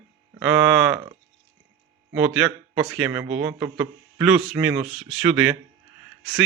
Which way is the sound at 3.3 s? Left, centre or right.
Right.